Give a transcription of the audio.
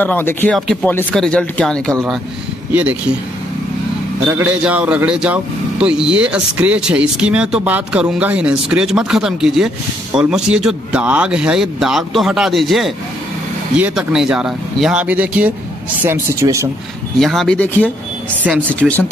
रहा हूँ, देखिए आपकी पॉलिश का रिजल्ट क्या निकल रहा है। ये देखिए, रगड़े जाओ रगड़े जाओ, तो ये स्क्रैच है, इसकी मैं तो बात करूंगा ही नहीं, स्क्रैच मत खत्म कीजिए। ऑलमोस्ट ये जो दाग है, ये दाग तो हटा दीजिए, ये तक नहीं जा रहा। यहाँ भी देखिए सेम सिचुएशन, यहाँ भी देखिए सेम सिचुएशन।